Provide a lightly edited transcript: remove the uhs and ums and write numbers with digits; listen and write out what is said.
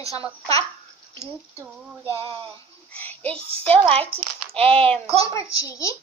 Chama Pintura. Deixe seu like, compartilhe.